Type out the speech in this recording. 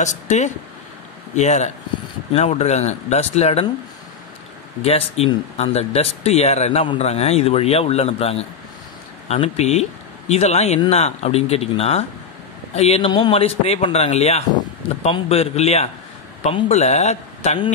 Dust ஏற என்ன போட்டிருக்காங்க? Dust Laden case இன். அந்த டஸ்ட்டு ஏற என்ன பண்ணுறாங்க? இது வழியாக உள்ளே அனுப்புகிறாங்க. அனுப்பி இதெல்லாம் என்ன அப்படின்னு கேட்டிங்கன்னா, என்னமோ மாதிரி ஸ்ப்ரே பண்ணுறாங்க இல்லையா? இந்த பம்பு இருக்கு இல்லையா, பம்பில் தண்ணி.